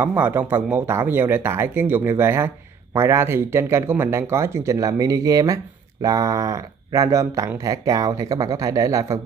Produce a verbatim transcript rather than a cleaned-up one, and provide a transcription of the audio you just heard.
Bấm vào trong phần mô tả video để tải cái ứng dụng này về ha. Ngoài ra thì trên kênh của mình đang có chương trình là mini game á, là random tặng thẻ cào, thì các bạn có thể để lại phần.